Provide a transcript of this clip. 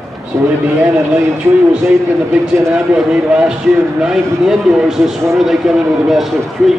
So Indiana in lane 3 was 8th in the Big Ten outdoor meet last year, 9th indoors this winter. They come in with the best of 3.